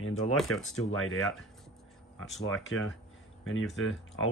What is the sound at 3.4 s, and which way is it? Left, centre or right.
Speech, left.